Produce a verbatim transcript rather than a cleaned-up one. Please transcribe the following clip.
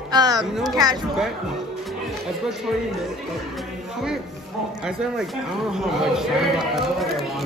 Um, You know what? casual. I spent, I spent twenty minutes. Like, how many? I spent like, I don't know how much time, but I spent like a long.